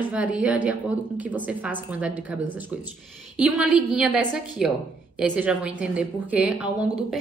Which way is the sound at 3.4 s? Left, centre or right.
Centre.